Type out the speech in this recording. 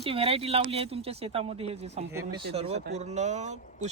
Variety लावली आहे तुमच्या शेतामध्ये हे जे संपूर्ण हे मी सर्व शेत दिसत आहे? पूर्ण.